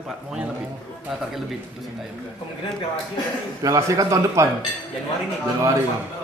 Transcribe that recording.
Pak, maunya lebih, target lebih untuk Shin Tae-yong. Kemungkinan Piala Asia. Piala Asia kan tahun depan. Januari nih. Januari, Bang.